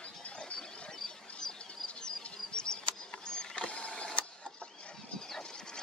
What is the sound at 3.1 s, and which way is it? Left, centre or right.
Mechanisms, centre.